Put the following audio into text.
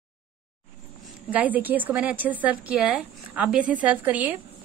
Guys देखिए इसको मैंने अच्छे से सर्व किया है, आप भी ऐसे सर्व करिए।